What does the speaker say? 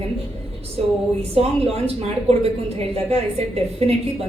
So ಈ song launch ಮಾಡಿಕೊಡ್ಬೇಕು ಅಂತ ಹೇಳಿದಾಗ I said definitely.